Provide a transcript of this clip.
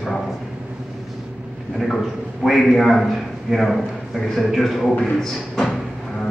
Problem. And it goes way beyond, like I said, just opiates.